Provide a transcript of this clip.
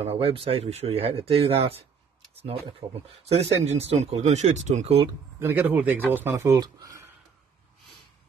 On our website, we show you how to do that. It's not a problem. So this engine's stone cold. I'm going to show it stone cold. I'm going to get a hold of the exhaust manifold.